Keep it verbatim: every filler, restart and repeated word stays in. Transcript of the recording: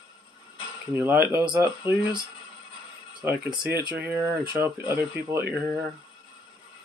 Can you light those up, please? So I can see that you're here and show other people that you're here.